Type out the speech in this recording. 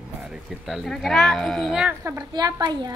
Mari kita lihat. Kira-kira isinya seperti apa ya?